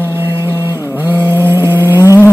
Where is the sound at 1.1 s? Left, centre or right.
Right.